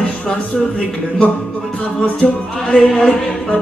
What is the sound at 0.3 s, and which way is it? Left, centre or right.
Speech, centre.